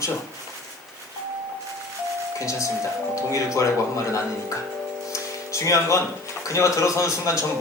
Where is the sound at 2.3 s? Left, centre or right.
Left.